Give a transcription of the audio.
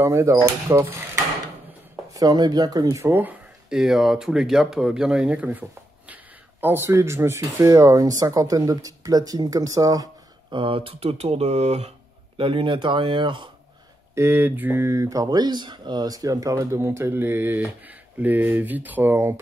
Permet d'avoir le coffre fermé bien comme il faut et tous les gaps bien alignés comme il faut. Ensuite, je me suis fait une cinquantaine de petites platines comme ça, tout autour de la lunette arrière et du pare-brise, ce qui va me permettre de monter les vitres en